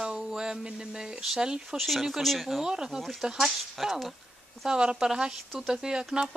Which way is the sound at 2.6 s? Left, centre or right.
Centre.